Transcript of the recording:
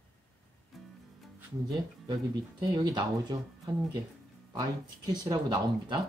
이제 여기 밑에 여기 나오죠. 한 개. Buy ticket이라고 나옵니다.